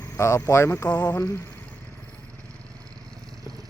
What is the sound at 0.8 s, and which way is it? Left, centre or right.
Speech, left.